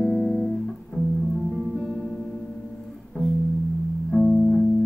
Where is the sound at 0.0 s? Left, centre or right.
Centre.